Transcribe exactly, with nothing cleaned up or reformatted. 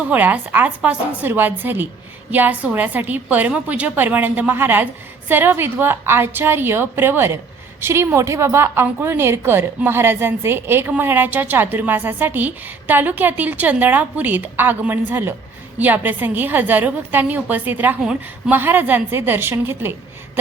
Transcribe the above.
सोहळ्यास आजपासून सुरुवात झाली. या सोहळ्यासाठी परमपूज्य परमानंद महाराज, सर्व विद्व आचार्य प्रवर श्री मोठे बाबा अंकुळनेरकर महाराजांचे एक महिन्याच्या चातुर्मासासाठी तालुक्यातील चंदनापुरीत आगमन झालं. या प्रसंगी हजारो भक्तांनी उपस्थित राहून महाराजांचे दर्शन घेतले.